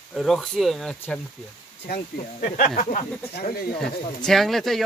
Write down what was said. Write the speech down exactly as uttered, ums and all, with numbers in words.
रक्सी होइन, छ्याङ पिया। छ्याङ पिया। छ्याङले यो अवस्था। छ्याङले चाहिँ।